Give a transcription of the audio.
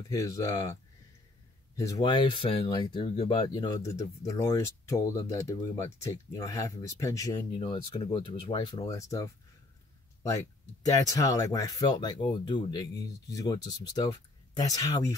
His wife, and like they were about, you know, the lawyers told him that they were about to take, you know, half of his pension, you know, it's gonna go to his wife and all that stuff. Like, that's how, like, when I felt like, oh dude, like, he's going through some stuff, that's how he